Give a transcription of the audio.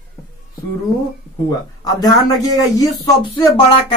शुरू हुआ। अब ध्यान रखिएगा, ये सबसे बड़ा।